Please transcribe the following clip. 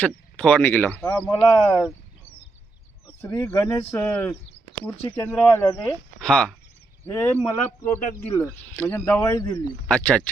फवारणी केलं? हा, मला श्री गणेश कृषी केंद्रवाल्याने हे मला प्रोडक्ट दिलं, म्हणजे दवाई दिली. अच्छा.